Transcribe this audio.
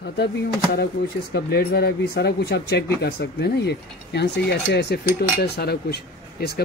दिखाता भी हूँ सारा कुछ, इसका ब्लेड वगैरह भी सारा कुछ आप चेक भी कर सकते हैं ना। ये यहाँ से ये ऐसे ऐसे फिट होता है सारा कुछ। इसका।